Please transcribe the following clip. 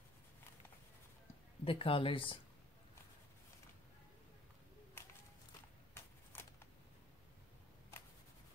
The colors.